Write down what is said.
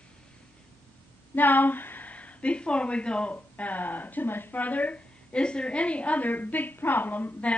Now, before we go too much farther, is there any other big problem that